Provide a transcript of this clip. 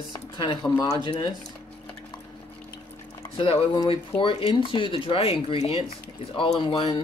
Kind of homogeneous. So that way when we pour it into the dry ingredients, it's all in one.